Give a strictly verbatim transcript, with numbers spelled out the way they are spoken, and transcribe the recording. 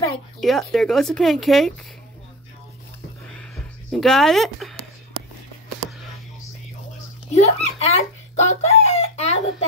Yeah, there goes the pancake. You got it? You ever ask, go ahead.